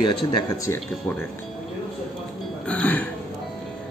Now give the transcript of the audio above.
আছে, দেখাচ্ছি একের পর এক।